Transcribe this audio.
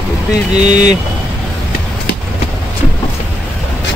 जी।